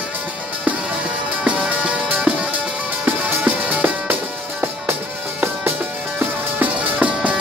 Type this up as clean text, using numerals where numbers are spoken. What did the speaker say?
(no speech)